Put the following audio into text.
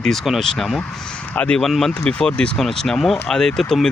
తీసుకొని వచ్చినాము. అది 1 మంత్ బిఫోర్ తీసుకొని వచ్చినాము. అదైతే 9.